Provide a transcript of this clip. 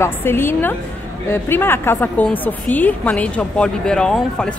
Céline prima è a casa con Sophie, maneggia un po' il biberon, fa le sue